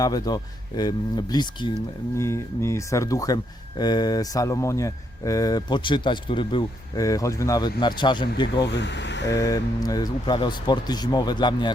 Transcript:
Nawet o bliskim mi serduchem Salomonie poczytać, który był choćby nawet narciarzem biegowym, uprawiał sporty zimowe. Dla mnie.